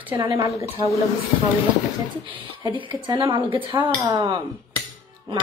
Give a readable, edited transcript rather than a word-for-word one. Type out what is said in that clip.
الكتانه على معلقتها ولا مسخه ولا خواتاتي، هذيك الكتانه معلقتها.